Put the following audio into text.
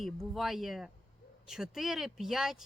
Буває 4-5.